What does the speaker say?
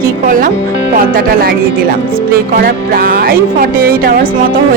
কি করলাম, পর্দাটা লাগিয়ে দিলাম। স্প্রে করা প্রায় 48 আওয়ার্স মতো হয়ে।